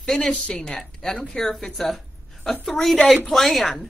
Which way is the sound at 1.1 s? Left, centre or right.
Centre.